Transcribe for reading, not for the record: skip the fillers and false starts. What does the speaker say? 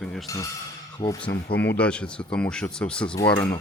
Звісно, хлопцям помудачиться, тому що це все зварено.